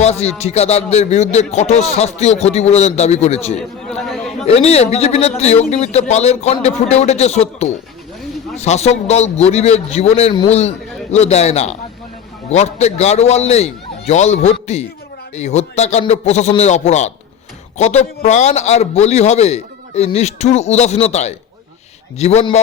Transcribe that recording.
পাশাপাশি ঠিকাদারদের বিরুদ্ধে কঠোর শাস্তি ও ক্ষতিপূরণের দাবি করেছে। এ নিয়ে বিজেপি নেত্রী অগ্নিমিত্রা পালের কণ্ঠে ফুটে উঠেছে সত্য। শাসক দল গরিবের জীবনের মূল্য দেয় না। গর্তে গার্ডওয়াল নেই, জল ভর্তি। এই হত্যাকাণ্ড প্রশাসনের অপরাধ। কত প্রাণ আর বলি হবে এই নিষ্ঠুর উদাসীনতায়? জীবন।